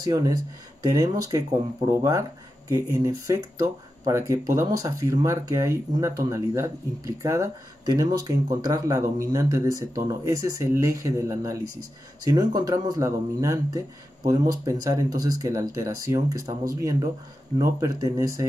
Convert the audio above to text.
Tenemos que comprobar que en efecto, para que podamos afirmar que hay una tonalidad implicada, tenemos que encontrar la dominante de ese tono. Ese es el eje del análisis. Si no encontramos la dominante, podemos pensar entonces que la alteración que estamos viendo no pertenece.